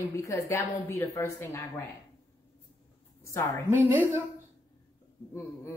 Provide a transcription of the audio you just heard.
Because that won't be the first thing I grab. Sorry. Me neither.